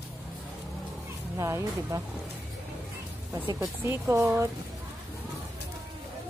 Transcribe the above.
Layo, di ba? Pasikot-sikot.